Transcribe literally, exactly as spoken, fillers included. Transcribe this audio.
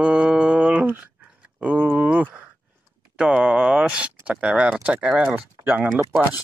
Uh, cos, cekewer, cekewer, jangan lepas.